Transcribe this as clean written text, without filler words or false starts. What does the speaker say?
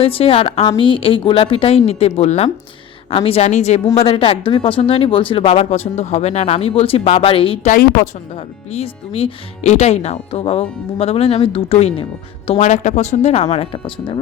হয়েছে। আর আমি এই গোলাপিটাই নিতে বললাম। আমি জানি যে বুম্বাদার এটা একদমই পছন্দ হয়নি, বলছিল বাবার পছন্দ হবে না, আর আমি বলছি বাবার এইটাই পছন্দ হবে, প্লিজ তুমি এটাই নাও। তো বাবা বুম্বাদা বললেন আমি দুটোই নেব, তোমার একটা পছন্দের আমার একটা পছন্দের।